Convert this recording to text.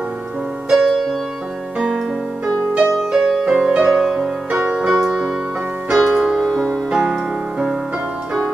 (no speech)